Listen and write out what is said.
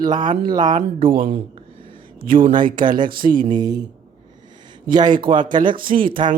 ล้านล้านดวง อยู่ในกาแล็กซี่นี้ ใหญ่กว่ากาแล็กซี่ทาง